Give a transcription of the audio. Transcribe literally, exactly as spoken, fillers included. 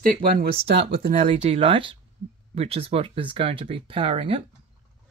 Step one will start with an L E D light, which is what is going to be powering it.